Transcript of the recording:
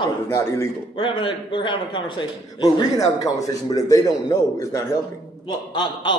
It's not illegal. We're having a conversation. But we can have a conversation, but if they don't know, it's not helping. Well, I'll